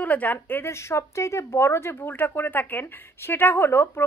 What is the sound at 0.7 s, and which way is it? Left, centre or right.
Speech, left.